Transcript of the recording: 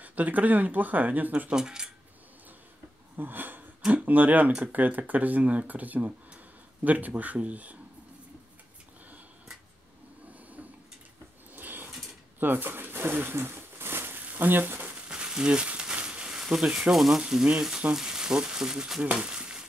Кстати, корзина неплохая. Единственное, что она реально какая-то корзина. Дырки большие здесь. Так, интересно. А нет, есть. Тут еще у нас имеется что-то здесь лежит.